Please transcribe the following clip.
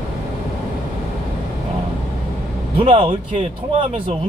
아, 누나 이렇게 통화하면서.